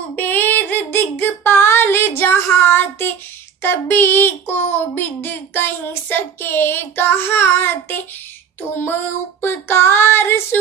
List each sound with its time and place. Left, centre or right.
0.1 s a sound: left
3.6 s speech: left
9.4 s speech: left